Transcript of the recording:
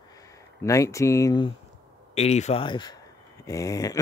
1985, and